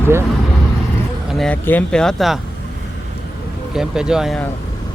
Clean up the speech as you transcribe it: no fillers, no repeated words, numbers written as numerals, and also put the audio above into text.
છે. અને કેમ્પે હતા, કેમ્પે જો અહીંયા.